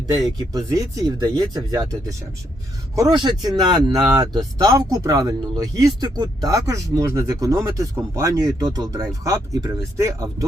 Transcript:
Деякі позиції вдається взяти дешевше. Хороша ціна на доставку, правильну логістику також можна зекономити з компанією Total Drive Hub і привезти авто.